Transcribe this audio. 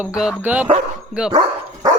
गप गप गप.